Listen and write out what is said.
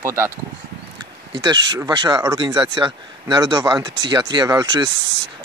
Podatków. I też wasza organizacja Narodowa Antypsychiatria walczy z